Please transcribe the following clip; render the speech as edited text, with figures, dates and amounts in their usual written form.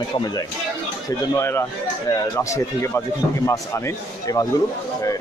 কমে যায়। সেই জন্য এরা রাজশাহী থেকে বা যেখান থেকে মাছ আনে এই মাছগুলো।